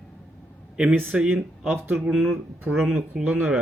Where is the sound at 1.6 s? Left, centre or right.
Right.